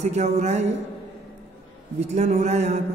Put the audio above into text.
से क्या हो रहा है, ये विचलन हो रहा है यहाँ पर।